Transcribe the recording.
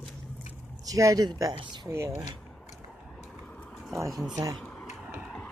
But you got to do the best for you. That's all I can say.